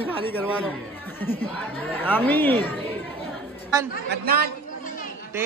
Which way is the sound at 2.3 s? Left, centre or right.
Centre.